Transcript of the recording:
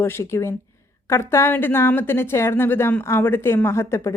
ഘോഷിക്കുവിൻ. കർത്താവിന്റെ നാമത്തിന് ചേർന്ന വിധം അവിടുത്തെ മഹത്വപ്പെടുത്തുവിൻ.